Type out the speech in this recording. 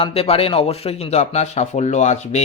আনতে পারেন, অবশ্যই কিন্তু আপনার সাফল্য আসবে।